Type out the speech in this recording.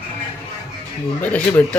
मुंबईत असे भेटतात.